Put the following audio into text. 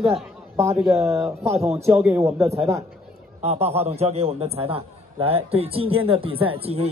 在把这个话筒交给我们的裁判，啊，把话筒交给我们的裁判，来对今天的比赛进行。